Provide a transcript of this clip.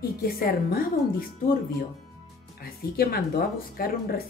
Y que se armaba un disturbio. Así que mandó a buscar un